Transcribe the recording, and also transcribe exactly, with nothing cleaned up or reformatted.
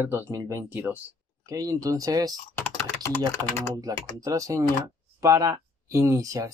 dos mil veintidós. Ok, entonces aquí ya ponemos la contraseña para iniciar.